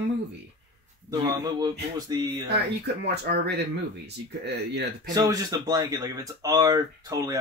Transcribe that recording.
Movie. The wrong movie. What was the? You couldn't watch R-rated movies. You could, you know, depending. So it was just a blanket. Like if it's R, totally.